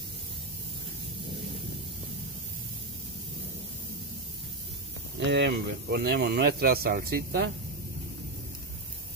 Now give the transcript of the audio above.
Miren, ponemos nuestra salsita.